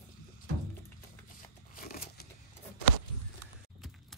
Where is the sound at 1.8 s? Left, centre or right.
Left.